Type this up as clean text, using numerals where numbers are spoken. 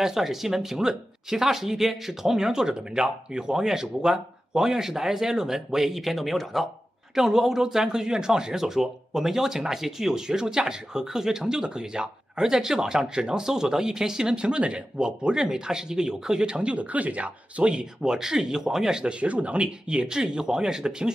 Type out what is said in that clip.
该算是新闻评论。其他11篇是同名作者的文章，与黄院士无关。黄院士的 SCI 论文我也一篇都没有找到。正如欧洲自然科学院创始人所说，我们邀请那些具有学术价值和科学成就的科学家，而在知网上只能搜索到一篇新闻评论的人，我不认为他是一个有科学成就的科学家，所以我质疑黄院士的学术能力，也质疑黄院士的评。